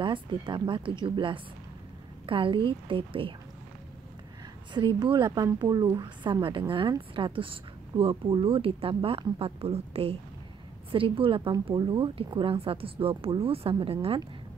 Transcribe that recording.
Ditambah 17 kali TP. 1080 sama dengan 120 ditambah 40T. 1080 dikurang 120 sama dengan